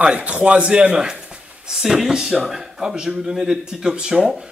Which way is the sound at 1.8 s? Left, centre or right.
Centre.